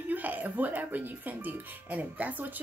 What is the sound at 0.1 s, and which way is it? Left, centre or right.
Speech, right.